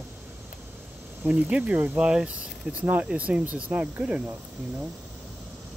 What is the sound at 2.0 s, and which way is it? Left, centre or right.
Speech, centre.